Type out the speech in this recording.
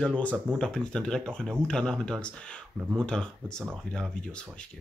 Los. Ab Montag bin ich dann direkt auch in der Huta nachmittags und ab Montag wird es dann auch wieder Videos für euch geben.